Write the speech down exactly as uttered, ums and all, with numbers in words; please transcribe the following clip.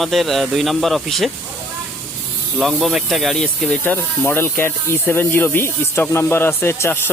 আমাদের আহ, দুই নম্বর অফিসে লংবম একটা গাড়ি, excavator, model Cat E seven zero B, stock number আছে চারশো।